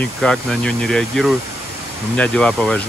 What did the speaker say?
Никак на нее не реагирую. У меня дела поважнее.